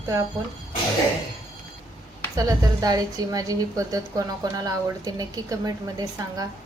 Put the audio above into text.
आपण. चला तर डाळीची माझी ही पद्धत कोणाकोणाला आवडते नक्की कमेंटमध्ये सांगा.